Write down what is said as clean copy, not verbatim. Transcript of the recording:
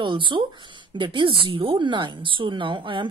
Also, that is 0 9. So now I am